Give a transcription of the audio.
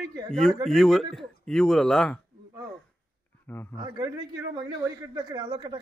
ಈ ಊರಲ್ಲ? ಹಾಂ. ಆ ಗರಡಿಗೆ ಇರೋ ಮಗನೇ ವರಿ ಕಟ್ಬೇಕಾರೆ ಎಲ್ಲ ಕಟ್ಟಕ್ಕೆ.